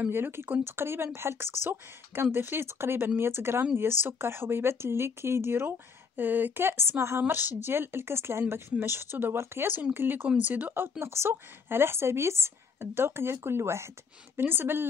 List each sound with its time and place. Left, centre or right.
0.1 s speech: right